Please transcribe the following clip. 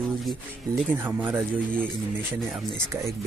Use की, लेकिन हमारा जो ये एनिमेशन है, हमने इसका एक।